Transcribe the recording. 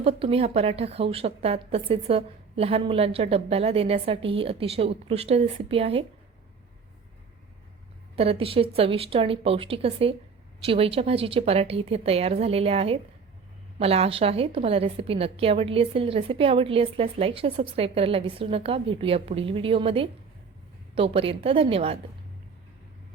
तुम्ही हा पराठा खाऊ शकता. तसेच लहान मुलांच्या डब्याला देण्यासाठी ही अतिशय उत्कृष्ट रेसिपी आहे. तर अतिशय चविष्ट आणि पौष्टिक असे चिवईच्या भाजीचे पराठे इथे तयार झालेले आहेत. मला आशा आहे तुम्हाला रेसिपी नक्की आवडली असेल. रेसिपी आवडली असल्यास like, share, subscribe करायला विसरू नका. भेटूया पुढील व्हिडिओमध्ये, तोपर्यंत धन्यवाद.